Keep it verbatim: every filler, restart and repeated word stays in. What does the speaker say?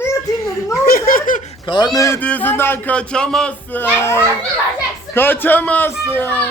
Yatayım dedim, ne oldu? Karne hediyesinden kaçamazsın. Kaçamazsın.